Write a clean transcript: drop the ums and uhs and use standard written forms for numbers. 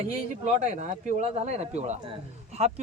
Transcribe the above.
ही जी plot आहे ना, पिवळा झालाय ना पिवळा, हा.